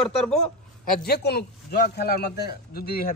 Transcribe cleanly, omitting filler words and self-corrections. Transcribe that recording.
করতে পারবো। হ্যাঁ, যে কোনো জুয়া খেলার মধ্যে যদি।